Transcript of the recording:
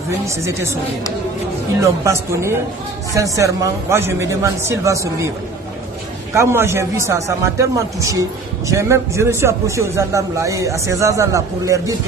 Venus, ils étaient sauvés. Ils l'ont bastonné. Sincèrement, moi je me demande s'il va survivre. Quand moi j'ai vu ça, ça m'a tellement touché. Je me suis approché aux gendarmes là et à ces agents là pour leur dire que.